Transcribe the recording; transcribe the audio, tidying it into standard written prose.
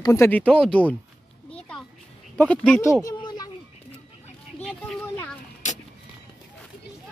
Punta dito o doon? Dito. Bakit dito? Gamitin mo lang. Dito mo lang.